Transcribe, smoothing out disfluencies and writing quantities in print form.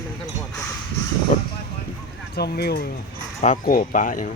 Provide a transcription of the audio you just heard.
ชมวิว ปลาโก้ปลาหยัง